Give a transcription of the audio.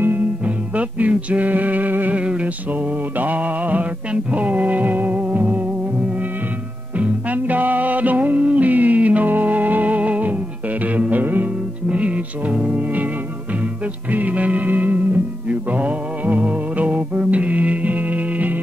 The future is so dark and cold, and God only knows that it hurts me so, this feeling you brought over me.